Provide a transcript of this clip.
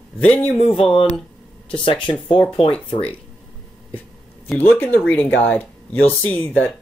Then you move on to section 4.3. If you look in the reading guide, you'll see that